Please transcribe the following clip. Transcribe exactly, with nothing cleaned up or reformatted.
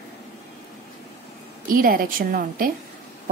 ఈ డైరెక్షన్లో ఉంటే.